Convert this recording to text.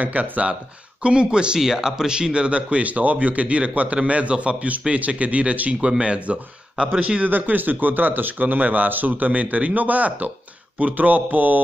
Cazzata. Comunque sia, a prescindere da questo, ovvio che dire 4,5 fa più specie che dire 5,5. A prescindere da questo, il contratto secondo me va assolutamente rinnovato. Purtroppo.